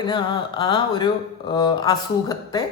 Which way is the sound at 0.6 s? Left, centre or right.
Centre.